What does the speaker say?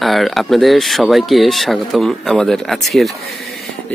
আর আপনাদের সবাইকে স্বাগতম আমাদের আজকের।